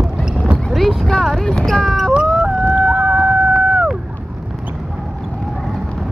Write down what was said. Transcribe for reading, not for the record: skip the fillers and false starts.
Rishka, Rishka! Woo!